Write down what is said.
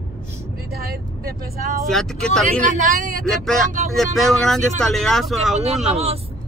De pesado. Fíjate que también le pego grandes talegazos a uno.